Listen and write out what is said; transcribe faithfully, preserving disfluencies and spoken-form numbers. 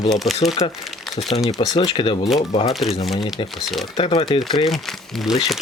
Була посилка, составні посилочки, де було багато різноманітних посилок. Так, давайте відкриємо ближче.